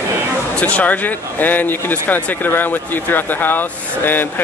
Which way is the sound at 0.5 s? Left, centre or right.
Left.